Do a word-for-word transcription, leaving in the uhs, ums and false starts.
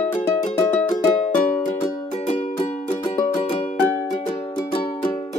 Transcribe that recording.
(no speech)